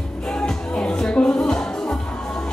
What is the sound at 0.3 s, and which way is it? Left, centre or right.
Music, left.